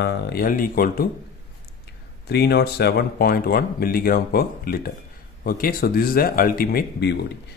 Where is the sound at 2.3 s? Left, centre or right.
Left.